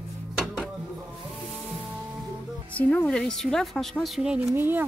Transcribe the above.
Sinon, vous avez celui-là, franchement, celui-là, il est meilleur.